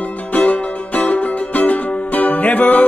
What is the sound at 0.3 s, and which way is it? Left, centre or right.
Music, left.